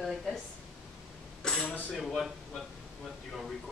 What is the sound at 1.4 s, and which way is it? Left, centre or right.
Throat clearing, centre.